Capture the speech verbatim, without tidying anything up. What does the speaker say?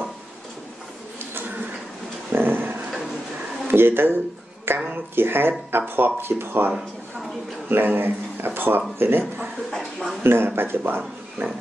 ណានិយាយទៅកម្មជាហេតុអភ័ព្វជាផលហ្នឹងហើយអភ័ព្វឃើញទេហ្នឹងបច្ចុប្បន្នណា។